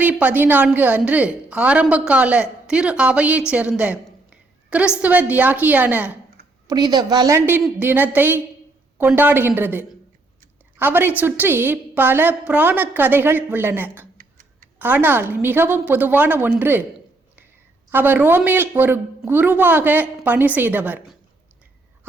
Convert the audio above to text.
14 அன்று ஆரம்பகால திரு அவையைச் சேர்ந்த கிறிஸ்துவ தியாகியான புனித வலண்டின் தினத்தை கொண்டாடுகின்றது. அவரை சுற்றி பல புராண கதைகள் உள்ளன. ஆனால் மிகவும் பொதுவான ஒன்று, அவர் ரோமில் ஒரு குருவாக பணி செய்தவர்.